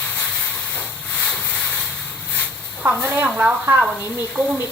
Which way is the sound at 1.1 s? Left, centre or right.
Centre.